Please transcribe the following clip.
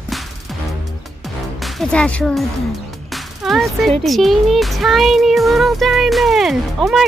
It's actually a diamond. Oh, it's a teeny tiny little diamond. Oh my